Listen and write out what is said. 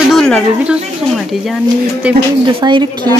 दूल्हा भी तो तुम्हारी जान नहीं इतने भी दसाई रखी है।